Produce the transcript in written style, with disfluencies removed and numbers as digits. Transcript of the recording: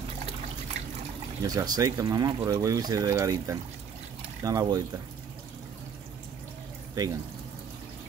Ya se acercan nada más, pero vuelven y se desgaritan. Dan la vuelta. Pegan.